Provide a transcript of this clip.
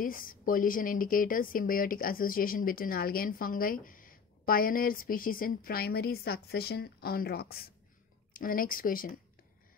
Pollution indicators, symbiotic association between algae and fungi, pioneer species in primary succession on rocks. And the next question.